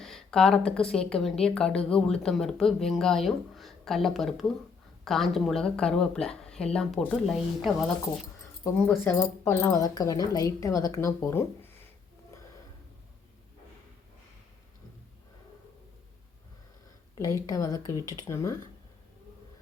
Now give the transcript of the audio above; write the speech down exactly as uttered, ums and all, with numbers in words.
காரத்துக்கு சேர்க்க வேண்டிய கடுகு, உளுத்தம்பருப்பு, வெங்காயம், கடலப்பருப்பு, காஞ்ச மிளகா, கருவேப்பிலை எல்லாம் போட்டு லைட்டாக வதக்குவோம். ரொம்ப செவப்பெல்லாம் வதக்க வேணாம், லைட்டாக வதக்குனா போதும். லைட்டாக வதக்கி விட்டுட்டு நம்ம.